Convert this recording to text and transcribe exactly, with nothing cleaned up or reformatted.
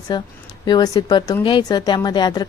व्यवस्थित परतून घ्यायचं. त्यामध्ये अद्रक.